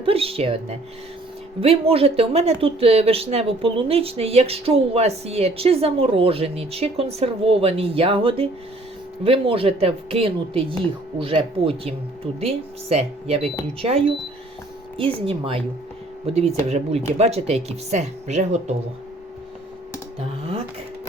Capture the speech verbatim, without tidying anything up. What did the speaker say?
Тепер ще одне. Ви можете, у мене тут вишнево-полуничний, якщо у вас є чи заморожені, чи консервовані ягоди, ви можете вкинути їх уже потім туди. Все, я виключаю і знімаю. Бо дивіться, вже бульки, бачите, які, все, вже готово. Так.